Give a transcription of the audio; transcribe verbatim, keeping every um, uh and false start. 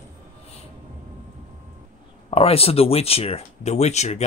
All right, so The Witcher. The Witcher,